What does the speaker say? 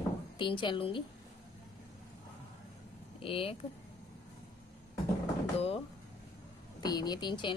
3 चैन लूंगी, 1 2 3, ये 3 चेन।